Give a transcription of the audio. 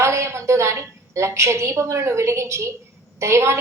శివాలయమందు గాని లక్ష దీపములను వెలిగించి దైవానికి.